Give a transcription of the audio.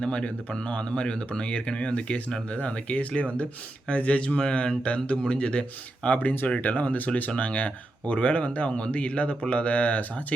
இந்த மாதிரி வந்து பண்ணோம், அந்த மாதிரி வந்து பண்ணோம், ஏற்கனவே வந்து கேஸ் நடந்தது, அந்த கேஸ்லேயே வந்து ஜட்ஜ்மெண்ட் வந்து முடிஞ்சது அப்படின்னு சொல்லிட்டெல்லாம் வந்து சொல்லி சொன்னாங்க. ஒரு வேளை வந்து அவங்க வந்து இல்லாத பொல்லாத சாட்சி.